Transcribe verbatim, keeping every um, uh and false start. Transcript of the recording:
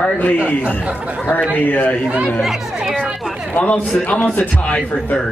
Hardly, hardly uh, even a, almost, almost a tie for third.